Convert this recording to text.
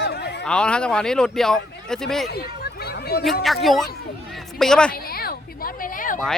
เอาละฮะจังหวะนี้หลุดเดี่ยว SCB ยึกยักอยู่ ปีกเข้าไป ไปแล้ว พี่บอสไปแล้ว ไป